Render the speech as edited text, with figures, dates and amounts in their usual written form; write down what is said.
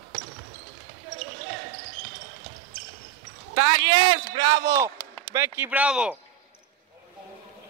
Tak jest, brawo! Beki, brawo!